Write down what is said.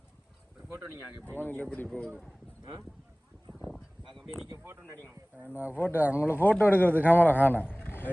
ஒரு ஃபோட்டோ நீங்கள் அங்கே. தோணியில் எப்படி போகுது? நான் ஃபோட்டோ, அவங்கள ஃபோட்டோ எடுக்கிறது கேமரா காணோம்.